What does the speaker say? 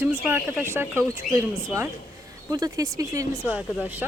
Var arkadaşlar, kauçuklarımız var. Burada tesbihlerimiz var arkadaşlar.